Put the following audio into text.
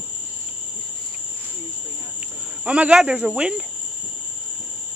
Usually happens at like Oh my god, there's a wind.